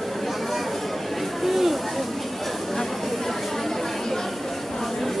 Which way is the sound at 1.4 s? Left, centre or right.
Centre.